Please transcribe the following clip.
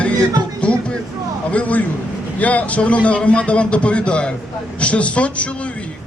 Гріє тут дупи, а ви воюєте. Я, шановна громада, вам доповідаю, 600 чоловік.